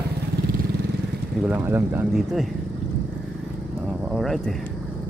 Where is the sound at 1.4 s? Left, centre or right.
Right.